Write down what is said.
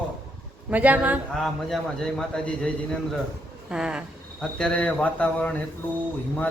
મજામાં? હા, મજામાં. જય માતાજી, જય જીનેન્દ્ર. હા. અત્યારે વાતાવરણ એટલું હિમાલય.